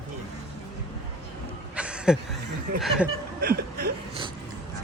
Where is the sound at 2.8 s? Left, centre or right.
Centre.